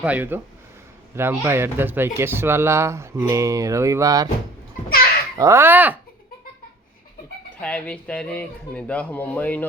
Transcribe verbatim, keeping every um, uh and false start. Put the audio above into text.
ભાઈ તો રામભાઈ હરદાસભાઈ કેશવાલા ને રવિવાર, હા, અઠ્ઠાવીસ તારીખ ને દસમો મહિનો.